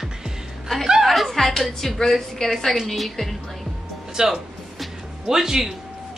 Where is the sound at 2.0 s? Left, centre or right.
Centre.